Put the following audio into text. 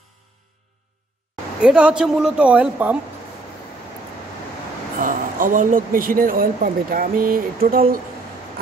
এটা হচ্ছে মূলত oil pump, overlock মেশিনের অয়েল পাম্প। এটা আমি টোটাল।